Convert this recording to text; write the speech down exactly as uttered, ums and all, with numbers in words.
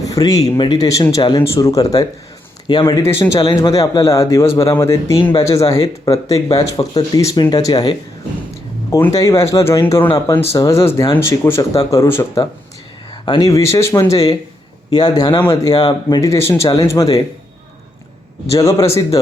Free meditation challenge सुरू करतायत. या मेडिटेशन चॅलेंजमध्ये आपल्याला दिवसभरामध्ये तीन बॅचेस आहेत. प्रत्येक बॅच फक्त तीस मिनिटाची आहे. कोणत्याही बॅचला जॉईन करून आपण सहजच ध्यान शिकू शकता, करू शकता. आणि विशेष म्हणजे या ध्यानामध्ये, या मेडिटेशन चॅलेंजमध्ये जगप्रसिद्ध.